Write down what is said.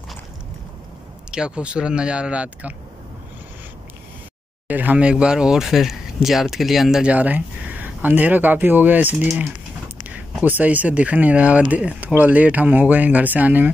क्या खूबसूरत नज़ारा रात का। फिर हम एक बार और फिर ज़ियारत के लिए अंदर जा रहे हैं। अंधेरा काफ़ी हो गया इसलिए कुछ सही से दिख नहीं रहा, थोड़ा लेट हम हो गए हैं घर से आने में।